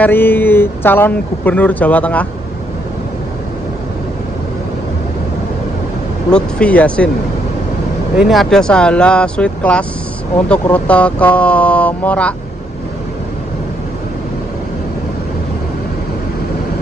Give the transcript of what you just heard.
RI calon gubernur Jawa Tengah Lutfi Yasin. Ini ada Sahala Suite Class untuk rute ke Morak.